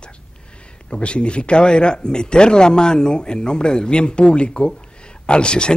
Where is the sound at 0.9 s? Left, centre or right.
Left.